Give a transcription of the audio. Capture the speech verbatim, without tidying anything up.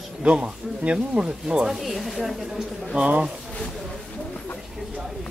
Дома? Не, ну может, ну ладно. Смотри, я хотела тебе кое-что показать. А.